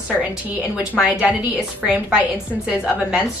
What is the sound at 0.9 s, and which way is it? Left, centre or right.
A woman's voice, centre.